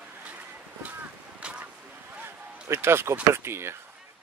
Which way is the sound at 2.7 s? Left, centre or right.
Right.